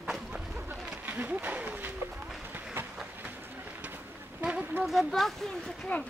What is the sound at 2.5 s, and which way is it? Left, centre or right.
Train, right.